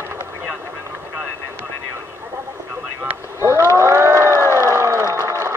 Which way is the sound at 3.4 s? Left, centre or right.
Right.